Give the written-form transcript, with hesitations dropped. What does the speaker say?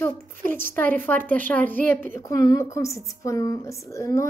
O felicitare foarte așa repede, cum să-ți spun, nu.